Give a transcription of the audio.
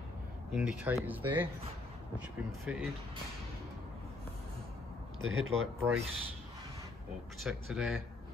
Indicators there, which have been fitted. The headlight brace or protector there.